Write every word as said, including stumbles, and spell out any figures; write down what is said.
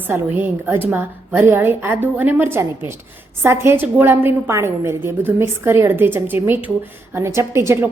મસાલો, હિંગ, અજમા, વરિયાળી, આદુ અને મરચાંની પેસ્ટ, સાથે જ ગોળ આંબલીનું પાણી ઉમેરી દઈએ. બધું મિક્સ કરી અડધી ચમચી મીઠું અને ચપટી જેટલો.